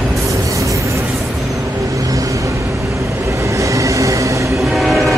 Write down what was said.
(no speech)